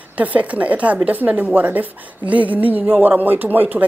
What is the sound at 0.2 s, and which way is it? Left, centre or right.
A woman's voice, right.